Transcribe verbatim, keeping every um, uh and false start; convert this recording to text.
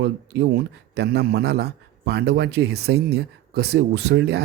येऊन त्यांना म्हणाला, पांडवांचे हे सैन्य कसे उसळले.